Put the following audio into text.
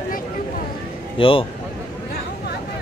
Yo.